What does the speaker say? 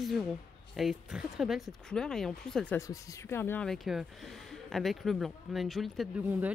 10 €. Elle est très très belle cette couleur et en plus elle s'associe super bien avec le blanc. On a une jolie tête de gondole.